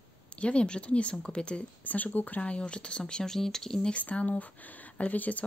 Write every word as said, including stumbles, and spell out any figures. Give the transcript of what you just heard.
Ja wiem, że to nie są kobiety z naszego kraju, że to są księżniczki innych stanów, ale wiecie co?